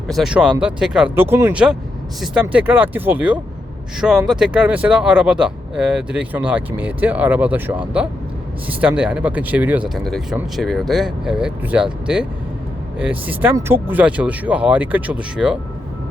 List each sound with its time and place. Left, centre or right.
0.1 s speech: centre
8.8 s speech: centre